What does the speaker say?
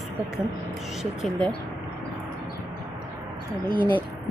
Bakın şu şekilde. Şöyle yine.